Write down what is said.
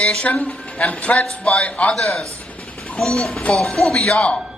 And threats by others for who we are.